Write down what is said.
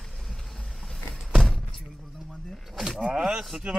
제 얼굴 너무 안 돼요? 아, 그렇게.